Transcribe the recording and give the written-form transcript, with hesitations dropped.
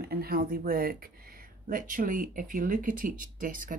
And how they work. Literally, if you look at each disc, I